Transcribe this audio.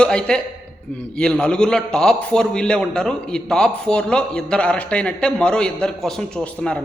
అయితే వీళ్ళ నలుగురిలో టాప్ 4 వీళ్ళే ఉంటారు. ఈ టాప్ 4లో ఇద్దరు అరెస్ట్ అయినట్టే, మరో ఇద్దరి కోసం చూస్తున్నారు.